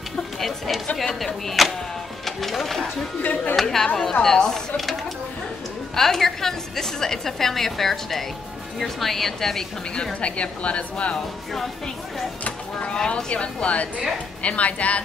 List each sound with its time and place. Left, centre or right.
0.4 s a woman's voice: centre
3.2 s speech: left
3.5 s a woman's voice: centre
5.9 s a woman's voice: centre
10.2 s a woman's voice: left
13.1 s a woman's voice: left